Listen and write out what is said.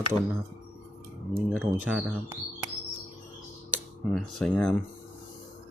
ตนนะครับ นี่เนื้อธงชาตินะครับ สวยงาม